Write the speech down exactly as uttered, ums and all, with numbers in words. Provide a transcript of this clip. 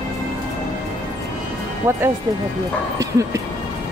What else they have here?